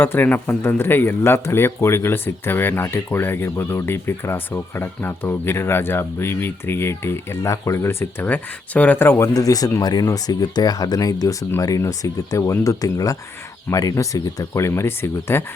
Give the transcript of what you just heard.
ಹತ್ರ ಏನಪ್ಪ ಅಂತಂದರೆ ಎಲ್ಲ ತಳಿಯ ಕೋಳಿಗಳು ಸಿಗ್ತವೆ. ನಾಟಿ ಕೋಳಿ ಆಗಿರ್ಬೋದು, DP cross, Kadaknath, Giriraja, BV 380 ಎಲ್ಲ ಕೋಳಿಗಳು ಸಿಗ್ತವೆ. ಸೊ ಇವ್ರ ಹತ್ರ ಒಂದು ದಿವಸದ ಮರಿನೂ ಸಿಗುತ್ತೆ, 15 ದಿವಸದ ಮರಿನೂ ಸಿಗುತ್ತೆ, ಒಂದು ತಿಂಗಳ ಮರಿನೂ ಸಿಗುತ್ತೆ, ಕೋಳಿ ಮರಿ ಸಿಗುತ್ತೆ.